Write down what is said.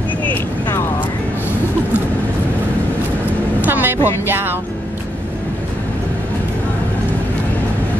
ที่สอง ทำไมผมยาว